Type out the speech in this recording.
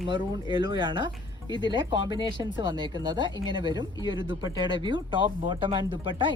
Maroon, yellow ആണ് ഇതിലെ combinations വന്നേക്കുന്നത്. ഇങ്ങനെ വരും ഈ ഒരു ദുപ്പട്ടയുടെ view. Top, bottom and dupatta.